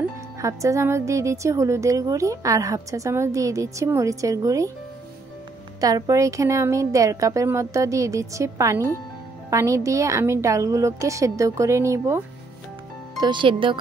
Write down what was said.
Half চা চামচ দিয়ে দিচ্ছি হলুদের গুঁড়ি আর হাফ চা চামচ দিয়ে দিচ্ছি মরিচের গুঁড়ি। তারপর এখানে আমি 1.5 কাপের মতো দিয়ে দিচ্ছি পানি। পানি দিয়ে আমি ডালগুলোকে সেদ্ধ করে নিব। তো সেদ্ধ।